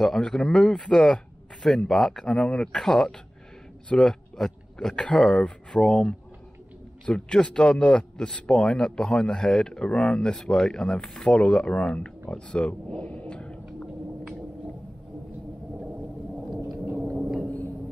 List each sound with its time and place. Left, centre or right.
0.0 s speech: centre
17.2 s gong: centre